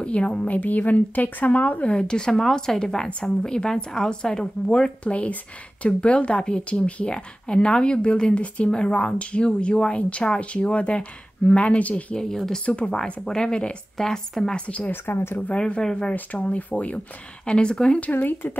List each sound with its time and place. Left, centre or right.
0.0 s a woman's voice: centre
12.2 s a woman's voice: centre
12.6 s a woman's voice: centre
14.9 s a woman's voice: left
15.3 s a woman's voice: left
18.1 s a woman's voice: left